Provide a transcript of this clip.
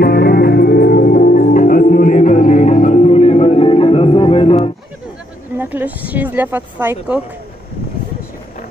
ناكلو شي زلافه الصايكوك.